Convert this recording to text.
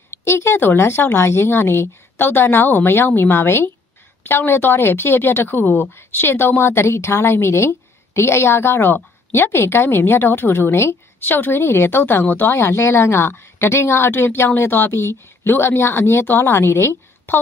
ဤကဲ့သို့လမ်းလျှောက်လာရင်းကနေတုတ်တန်နာကိုမရောက်မီမှာပဲပြောင်းလဲသွားတဲ့အဖြစ်အပျက်တစ်ခုကိုရှင်သုံးပါးသတိထားလိုက်မိတယ်။ဒီအရာကတော့မြက်ပင်ကိုင်းပင်မြက်တော်ထူထူနဲ့ရှုပ်ထွေးနေတဲ့တုတ်တန်ကိုသွားရလှဲလန်းကတတင်ကားအတွင်ပြောင်းလဲသွားပြီးလူအများအမြဲသွားလာနေတယ်။